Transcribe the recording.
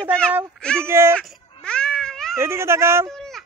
তাকাও, এদিকে এদিকে তাকাও।